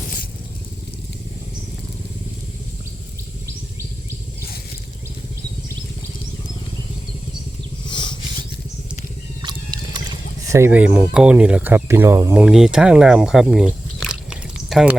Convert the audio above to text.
ใส่ไว้หม่องเก่านี่แหละครับพี่น้อง หม่องนี้ทางน้ำครับนี่ ทาง